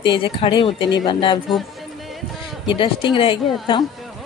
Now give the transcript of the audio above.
तेज़ है, खड़े होते नहीं बन रहा है धूप। ये डस्टिंग रह गया था।